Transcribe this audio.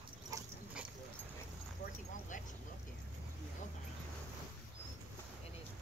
Of course, he won't let you look at it. And his